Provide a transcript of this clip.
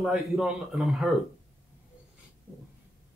Like, you don't, and I'm hurt.